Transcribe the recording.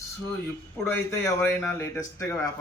So ఇప్పుడైతే ఎవరైనా లేటెస్ట్గా వ్యాపారం.